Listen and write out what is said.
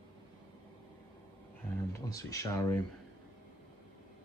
And ensuite shower room.